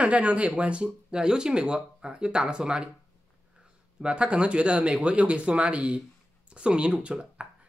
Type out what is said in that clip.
场战争他也不关心，对吧？尤其美国啊，又打了索马里，对吧？他可能觉得美国又给索马里送民主去了啊。